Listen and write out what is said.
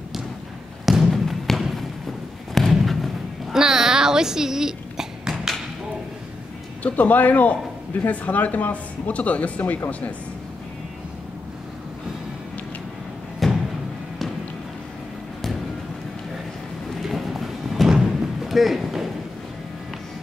なあ、惜しい。ちょっと前のディフェンス離れてます。もうちょっと寄せてもいいかもしれないです。OK。